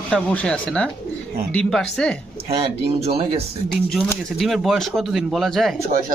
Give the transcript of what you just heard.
বসে আছে না? ডিম পারছে? হ্যাঁ, ডিম জমে গেছে। ডিম জমে গেছে। ডিমের বয়স কতদিন বলা যায়? 6-7।